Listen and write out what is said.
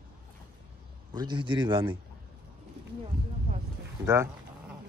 Вроде деревянный. Нет, он пенопластовый. Да?